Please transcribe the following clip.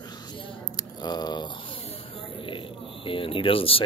And he doesn't say.